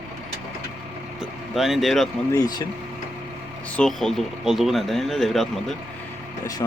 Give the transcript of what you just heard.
Daha yeni devre atmadığı için soğuk olduğu nedeniyle devre atmadı. Şu